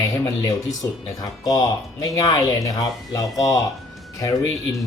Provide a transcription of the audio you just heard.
ให้มันเร็วที่สุดนะครับ ก็ง่ายๆเลยนะครับ เราก็ carry in.